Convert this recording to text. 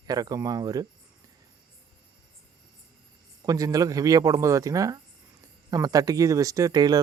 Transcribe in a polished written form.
இறக்கமாக வரும். கொஞ்சம் இந்தளவுக்கு ஹெவியாக போடும்போது பார்த்திங்கன்னா நம்ம தட்டுக்கு இது வச்சுட்டு டெய்லர்.